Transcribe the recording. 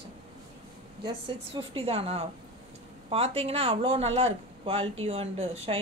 Just 650 தானா? பார்த்தீங்கன்னா அவ்வளோ நல்லா இருக்குது quality and shine.